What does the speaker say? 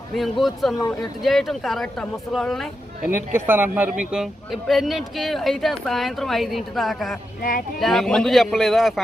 మేము కూర్చున్నాం. ఇటు చేయటం కరెక్టా ముసలోళ్ళని? ఎన్నింటికి ఇస్తానంటున్నారు మీకు? ఇప్పుడు ఎన్నింటికి అయితే సాయంత్రం 5 దాకా. మీకు ముందు చెప్పలేదా?